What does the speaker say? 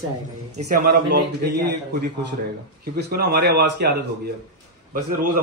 इसे हमारा ब्लॉग दिखाइए, ये खुद ही खुश रहेगा, क्योंकि इसको ना हमारी आवाज की आदत हो गई है। बस रोज।